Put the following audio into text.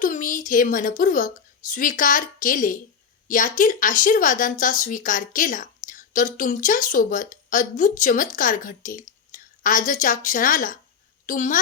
तुम्ही हे मनपूर्वक स्वीकार केले, यातील आशीर्वादांचा स्वीकार केला तर तुमच्यासोबत अद्भुत चमत्कार घडतील. आजच्या क्षणाला तुम्हा.